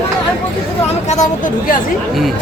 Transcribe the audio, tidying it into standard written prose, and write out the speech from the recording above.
আমি কাদার মধ্যে ঢুকে আছি।